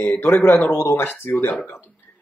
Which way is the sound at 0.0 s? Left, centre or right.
Left.